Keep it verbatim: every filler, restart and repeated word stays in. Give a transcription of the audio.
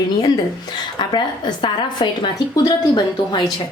અંદર આપણા સારા ફેટમાંથી કુદરતી બનતું હોય છે.